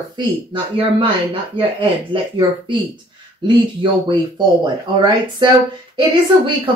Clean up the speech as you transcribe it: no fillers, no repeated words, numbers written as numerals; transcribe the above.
Feet, not your mind, not your head. Let your feet lead your way forward. All right. So it is a week of